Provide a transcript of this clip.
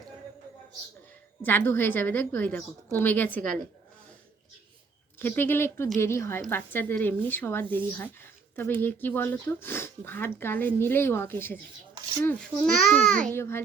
জাদু হয়ে যাবে, দেখবে। ওই দেখো কমে গেছে গালে। খেতে গেলে একটু দেরি হয়, বাচ্চাদের এমনি সবার দেরি হয়, তবে ইয়ে কী বলো তো, ভাত গালে নিলেই ওয়াক এসে যায়। একটু ভুলিয়ে ভালিয়ে।